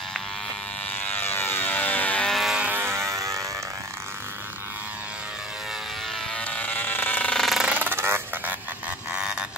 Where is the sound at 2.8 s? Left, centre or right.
Right.